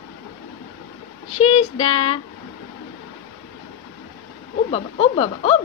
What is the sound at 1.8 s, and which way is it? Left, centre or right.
Speech, centre.